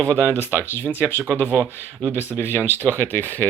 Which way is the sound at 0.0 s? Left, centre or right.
Centre.